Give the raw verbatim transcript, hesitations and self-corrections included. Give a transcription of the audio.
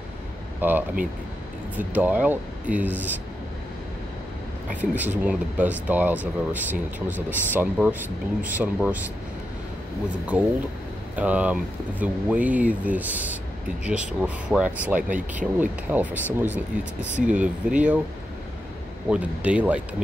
Uh, I mean, the dial is, I think this is one of the best dials I've ever seen in terms of the sunburst, blue sunburst with gold. Um, the way this, it just refracts light. Now you can't really tell for some reason, it's, it's either the video or the daylight. I mean,